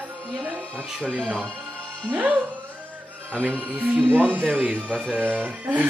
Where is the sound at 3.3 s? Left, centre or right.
Right.